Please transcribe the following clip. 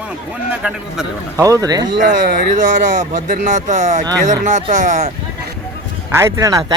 ಫೋನ್ನ ಕಂಡುಹಿಡ್ತಾರೆ. ಹೌದ್ರಿ. ಎಲ್ಲ ಹರಿದ್ವಾರ, ಬದ್ರಿನಾಥ, ಕೇದಾರ್ನಾಥ. ಆಯ್ತು ರೀ ಅಣ್ಣ.